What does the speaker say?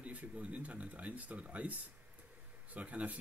If you go on internet, I installed ICE, so I can have